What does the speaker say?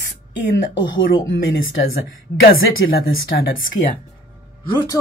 In Uhuru Ministers. Gazeti la The Standard. Sikia. Ruto.